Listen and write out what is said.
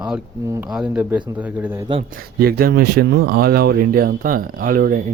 All India base ಅಂತ ಹೇಳಿದೆ, ಆಯಿತಾ? ಈ examination all over India ಅಂತ, ಆಲ್ ಓವರ್.